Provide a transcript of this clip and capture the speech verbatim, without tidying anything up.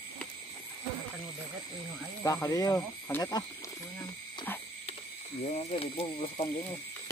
Tah ka dieu, hanyat ah. Iya nanti ribu belas kambing.